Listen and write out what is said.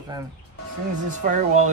As soon as this firewall